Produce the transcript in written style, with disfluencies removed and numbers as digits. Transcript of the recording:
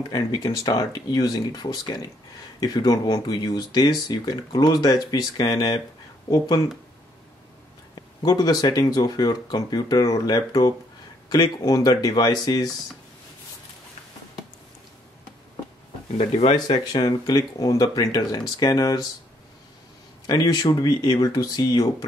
And we can start using it for scanning. If you don't want to use this, you can close the HPScan app, open, go to the settings of your computer or laptop, click on the devices. In the device section, click on the printers and scanners, and you should be able to see your